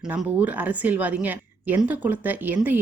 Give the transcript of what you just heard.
நம்ம ஊர் அரசியல்வாதிங்க எந்த குளத்தை எந்த